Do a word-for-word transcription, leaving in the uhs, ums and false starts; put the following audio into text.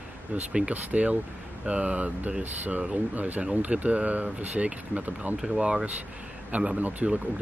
Er is een springkasteel, uh, er, is, uh, rond, er zijn rondritten uh, verzekerd met de brandweerwagens. En we hebben natuurlijk ook